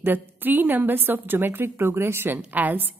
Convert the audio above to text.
the three numbers of geometric progression as